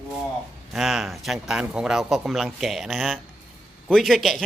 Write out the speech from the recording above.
ช่างตาลของเราก็กำลังแกะนะฮะ กุ้ยช่วยแกะ.